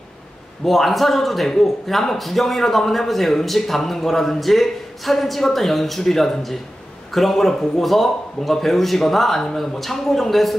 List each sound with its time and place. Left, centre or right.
0.7 s a man's voice: centre